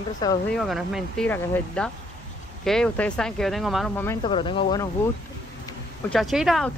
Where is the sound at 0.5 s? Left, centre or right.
Centre.